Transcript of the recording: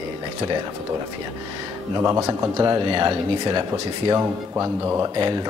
La historia de la fotografía. Nos vamos a encontrar al inicio de la exposición cuando él